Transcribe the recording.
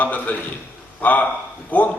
Дає. А конкурс.